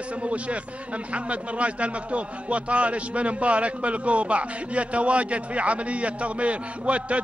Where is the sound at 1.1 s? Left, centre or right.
Right.